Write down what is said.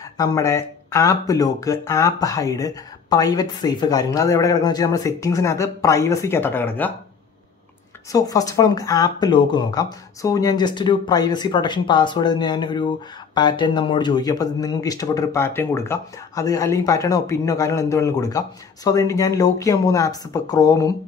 നമ്മുടെ app lock, app hide, private safe കാര്യങ്ങൾ അത് എവിടെ കിടക്കുന്നത് വെച്ചാൽ നമ്മുടെ സെറ്റിങ്സിനകത്ത് പ്രൈവസിക്കകത്തോട്ട് കിടക്കുക. So first of all നമുക്ക് ആപ്പ് ലോക്ക് നോക്കാം. സോ ഞാൻ ജസ്റ്റ് ഒരു privacy protection password ഞാൻ ഒരു പാറ്റേൺ നമ്മോട് ചോദിക്കും. അപ്പോൾ നിങ്ങൾക്ക് ഇഷ്ടപ്പെട്ടൊരു പാറ്റേൺ കൊടുക്കുക, അത് അല്ലെങ്കിൽ പാറ്റേണോ പിന്നോ കാര്യങ്ങളോ എന്ത് വേണമെങ്കിലും കൊടുക്കുക. സോ അതുകൊണ്ട് ഞാൻ ലോക്ക് ചെയ്യാൻ പോകുന്ന ആപ്സ് ഇപ്പോൾ ക്രോമും.